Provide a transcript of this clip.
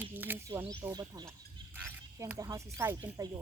ดีมีชั่วในโตเบิดหั้นล่ะ เพียงแต่เฮาสิใช้เป็นประโยชน์